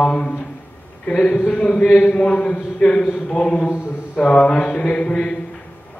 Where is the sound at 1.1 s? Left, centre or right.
Left.